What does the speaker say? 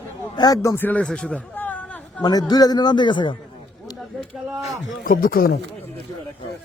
একদম ছিঁড়ে লেগেছে সুতা, মানে দুইটা দিনের নাম দিয়ে গেছে গা। খুব দুঃখজনক।